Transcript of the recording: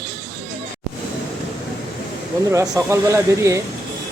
বন্ধুরা, সকালবেলা বেরিয়ে